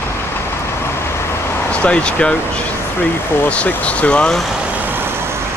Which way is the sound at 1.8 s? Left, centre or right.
Centre.